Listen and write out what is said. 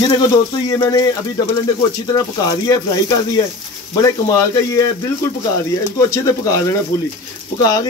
ये देखो दोस्तों, ये मैंने अभी डबल अंडे को अच्छी तरह पका दिया है, फ्राई कर दिया है, बड़े कमाल का ये है, बिल्कुल पका दिया है। इसको अच्छे से पका देना, फुली पका के।